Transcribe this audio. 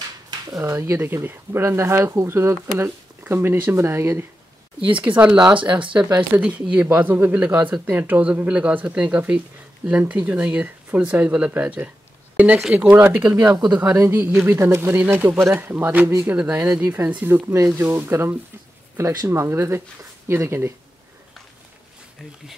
ये देखें जी, बड़ा नहायत खूबसूरत कलर कम्बिनेशन बनाया गया जी। ये इसके साथ last extra patch था जी। ये बाजों पे भी लगा सकते हैं, ट्राउज़र पे भी लगा सकते हैं। काफ़ी लेंथी जो है ये फुल साइज़ वाला पैच है। नेक्स्ट एक और आर्टिकल भी आपको दिखा रहे हैं जी। ये भी धनक मरीना के ऊपर है, मारिया बी का डिज़ाइन है जी, फैंसी लुक में जो गर्म कलेक्शन मांग रहे थे। ये देखें जी।